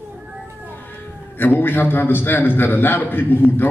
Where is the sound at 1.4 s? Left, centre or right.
Left.